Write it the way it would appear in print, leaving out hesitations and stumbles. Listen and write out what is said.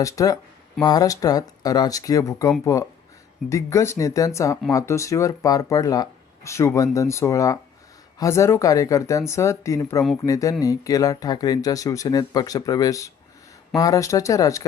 महाराष्ट्रात राजकीय भूकंप, दिग्गज नेत्यांचा मातोश्रीवर पार पडला शिवबंधन सोहळा. हजारो कार्यकर्त्यांसह तीन प्रमुख नेत्यांनी केला ठाकरेंच्या शिवसेनेत पक्षप्रवेश. महाराष्ट्राच्या राजकारणात.